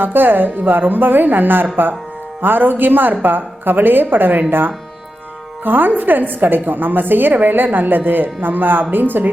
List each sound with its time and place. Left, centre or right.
0.0 s a woman's voice: right